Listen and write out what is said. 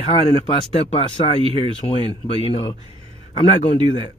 Hot, and if I step outside, you hear it's wind. But you know, I'm not going to do that.